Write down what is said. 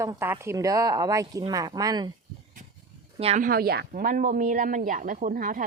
ต้องตัดถิ่มเด้อ เอาไว้กินหมากมัน ยามเฮาอยาก มันบ่มีแล้วมันอยากได้คนเฮาถ้า